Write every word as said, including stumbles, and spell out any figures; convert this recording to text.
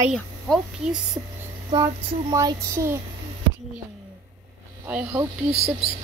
I hope you subscribe to my channel. I hope you subscribe.